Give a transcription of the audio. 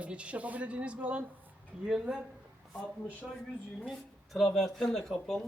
Geçiş yapabileceğiniz bir alan. Yerler 60'a 120 travertenle kaplanmış.